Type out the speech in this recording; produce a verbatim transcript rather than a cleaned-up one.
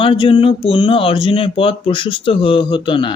জন্য পুণ্য অর্জনের পথ প্রশস্ত হতো না।